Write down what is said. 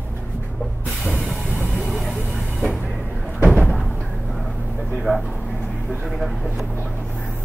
次は富士見ヶ瀬。